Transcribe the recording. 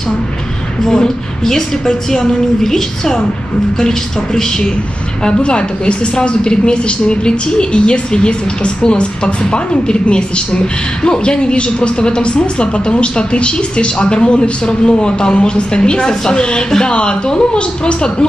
Вот. Если пойти, оно не увеличится, количество прыщей? Бывает такое, если сразу перед месячными прийти, и если есть вот эта склонность к подсыпаниям перед месячными, ну, я не вижу просто в этом смысла, потому что ты чистишь, а гормоны все равно там, можно сказать, бесятся, да, то оно может просто, ну,